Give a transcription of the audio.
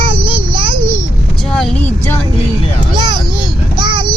Jolly jolly.